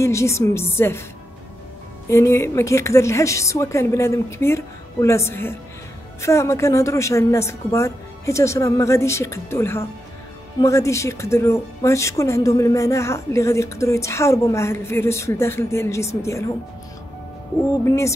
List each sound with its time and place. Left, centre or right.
0.0 s speech: centre
2.0 s speech: centre
17.8 s speech: centre